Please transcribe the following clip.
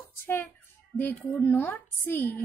છે. They could not see.